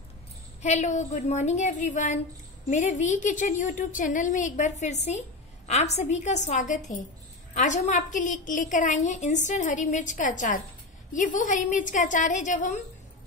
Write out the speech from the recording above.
Hello, good morning everyone. मेरे we kitchen YouTube channel में एक बार फिर से आप सभी का स्वागत है। आज हम आपके लिए लेकर आए हैं इंस्टेंट हरी मिर्च का अचार। ये वो हरी मिर्च का अचार है जब हम